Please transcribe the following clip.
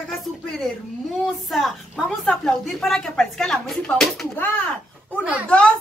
Caja súper hermosa. Vamos a aplaudir para que aparezca la mesa y podamos jugar. 1, 2.